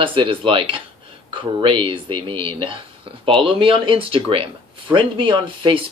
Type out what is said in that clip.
Unless it is like crazy mean. Follow me on Instagram, friend me on Facebook.